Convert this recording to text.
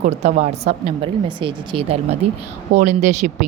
കൊടുത്ത വാട്സാപ്പ് നമ്പറിൽ മെസ്സേജ് ചെയ്താൽ മതി. All India shipping.